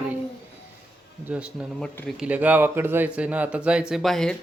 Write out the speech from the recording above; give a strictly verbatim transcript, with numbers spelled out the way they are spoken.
जसनानं मटरी केल्या. गावाकडे जायचंय ना आता, जायचंय बाहेर.